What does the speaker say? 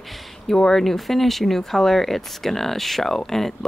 Your new finish, your new color, it's gonna show and it